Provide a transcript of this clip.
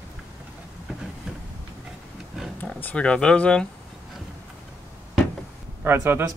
Alright, so we got those in. Alright, so at this